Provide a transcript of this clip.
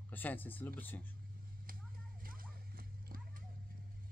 قشنگ سلسله بچینش.